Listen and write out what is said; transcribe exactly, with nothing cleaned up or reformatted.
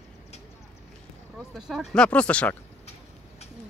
Просто шаг? Да, просто шаг.